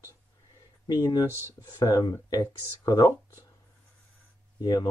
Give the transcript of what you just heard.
Minus 5x kvadrat genom.